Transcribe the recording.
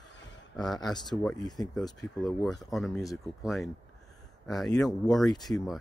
as to what you think those people are worth on a musical plane. You don't worry too much.